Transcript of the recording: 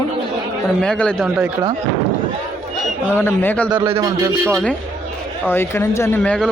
కొన్ని మేకలు అయితే ఉంటాయి ఇక్కడ. ఎందుకంటే మేకల ధరలు అయితే మనం తెలుసుకోవాలి. ఇక్కడ నుంచి అన్ని మేకలు.